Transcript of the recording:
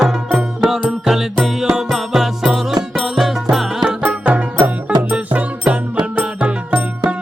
মরণ কালে দিও বাবা চরণ তলে স্থান। দুই কুলে সুলতান ভান্ডারি, দুই।